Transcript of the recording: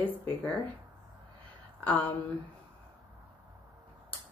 Is bigger.